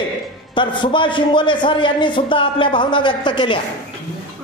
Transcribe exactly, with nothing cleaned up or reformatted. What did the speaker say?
तर सुभाष इंगोले सर यांनी सुद्धा आपल्या भावना व्यक्त केल्या.